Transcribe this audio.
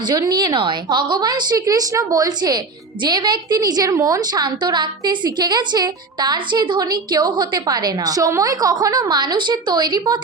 নিয়ে নয়। ভগবান শ্রীকৃষ্ণ বলছে, যে ব্যক্তি নিজের মন শান্ত রাখতে শিখে গেছে, তার চেয়ে ধনী কেউ হতে পারে না। সময় কখনো মানুষের তৈরি পথে।